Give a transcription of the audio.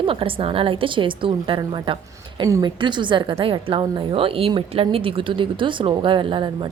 అక్కడ స్నానాలు అయితే చేస్తూ ఉంటారనమాట. అండ్ మెట్లు చూసారు కదా ఎట్లా ఉన్నాయో, ఈ మెట్లన్నీ దిగుతూ దిగుతూ స్లోగా వెళ్ళాలన్నమాట.